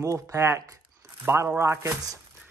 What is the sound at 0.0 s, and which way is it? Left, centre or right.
Speech, right.